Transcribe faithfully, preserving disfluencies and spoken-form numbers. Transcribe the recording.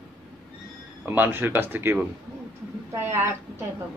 মানুষের কাছ থেকে এভাবে? তাই আর কোথায় পাবো?